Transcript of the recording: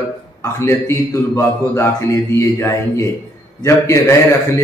अक़लियती तलबा को दाखिले दिए जाएंगे, जबकि गैर।